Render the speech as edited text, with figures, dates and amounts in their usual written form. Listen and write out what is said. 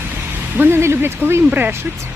Вони не люблять, коли їм брешуть.